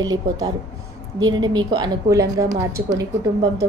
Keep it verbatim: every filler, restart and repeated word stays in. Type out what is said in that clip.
వెళ్ళిపోతారు. దీనిని మీకు అనుకూలంగా మార్చుకొని కుటుంబంతో.